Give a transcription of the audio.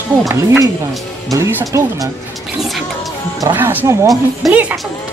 Oh, beli, beli satu, nah. Beli satu. Keras ngomong. Beli satu.